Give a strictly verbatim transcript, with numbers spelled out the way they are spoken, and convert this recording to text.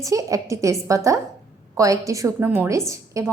একটি তেজপাতা, কয়েকটি শুকনো মরিচ এবং।